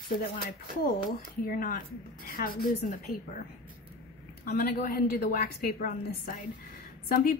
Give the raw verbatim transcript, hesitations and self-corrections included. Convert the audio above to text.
so that when I pull, you're not have, losing the paper. I'm gonna go ahead and do the wax paper on this side. Some people